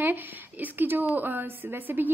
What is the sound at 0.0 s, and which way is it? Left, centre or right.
A woman's voice, right.